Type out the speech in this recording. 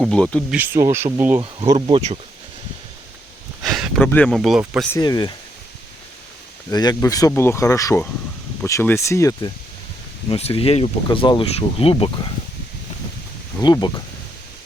Було. Тут більш всього, що було горбочок. Проблема була в посіві. Якби все було хорошо. Почали сіяти, але Сергію показали, що глибоко. Глибоко.